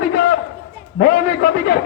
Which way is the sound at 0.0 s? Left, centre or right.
Left.